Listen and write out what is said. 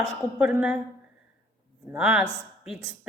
Пирне. В нас під.